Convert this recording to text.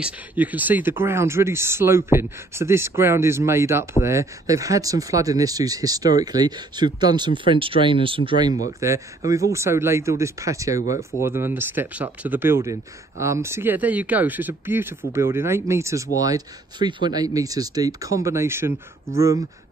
You can see the ground's really sloping, so this ground is made up there. They've had some flooding issues historically, so we've done some French drain and some drain work there, and we've also laid all this patio work for them and the steps up to the building. So yeah, there you go. So it's a beautiful building, 8 metres wide, 3.8 metres deep, combination room.